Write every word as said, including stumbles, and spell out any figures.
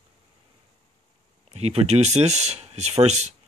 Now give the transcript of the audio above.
He produces his first.